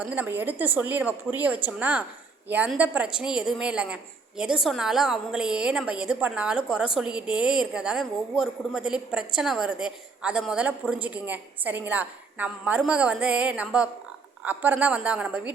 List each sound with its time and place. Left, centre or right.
0.0 s a woman's voice: centre